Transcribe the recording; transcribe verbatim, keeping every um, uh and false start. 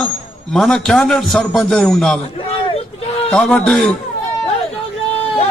మన క్యాండిడేట్ సర్పంచ్ అయి ఉండాలి. కాబట్టి.